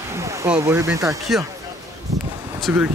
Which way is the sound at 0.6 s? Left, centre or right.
Right.